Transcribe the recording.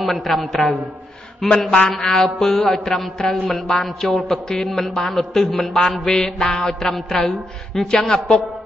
មិនត្រឹមត្រូវ មិនបានអើពើឲ្យត្រឹមត្រូវ មិនបានចូលប្រគេន មិនបានឧទ្ទិស មិនបានវេដាឲ្យត្រឹមត្រូវ។ អញ្ចឹងឪពុក